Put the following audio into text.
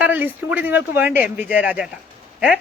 ലിസ്റ്റും കൂടി നിങ്ങൾക്ക് വേണ്ടേ എം വിജയരാജേട്ടാ?